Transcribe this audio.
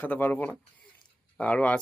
দেখাতে পারবো না। আরও।